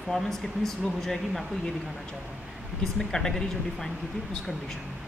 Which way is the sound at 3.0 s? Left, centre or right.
Centre.